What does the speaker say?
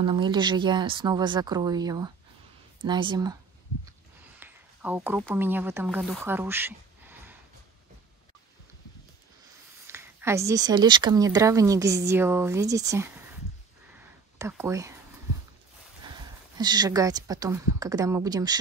Или же я снова закрою его на зиму. А укроп у меня в этом году хороший. А здесь Олежка мне дровник сделал, видите? Такой. Сжигать потом, когда мы будем.